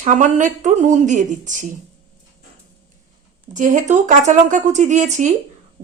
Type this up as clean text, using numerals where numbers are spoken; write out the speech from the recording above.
সামান্য একটু নুন দিয়ে দিচ্ছি। যেহেতু কাঁচা লঙ্কা কুচি দিয়েছি,